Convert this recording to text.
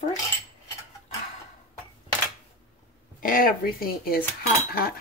First, everything is hot, hot,